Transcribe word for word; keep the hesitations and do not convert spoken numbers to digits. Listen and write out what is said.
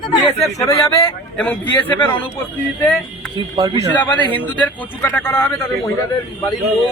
BSF সরে যাবে এবং বিএসএফ এর অনুপস্থিতিতে মুর্শিদাবাদে হিন্দুদের কচুকাটা করা হবে, তাদের মহিলাদের বাড়ির।